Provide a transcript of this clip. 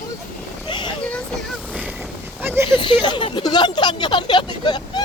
안녕하세요. 안녕하세요. 누구한테 안녕하세요 하는 거야?